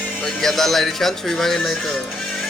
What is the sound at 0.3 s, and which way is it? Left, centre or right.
Speech, centre.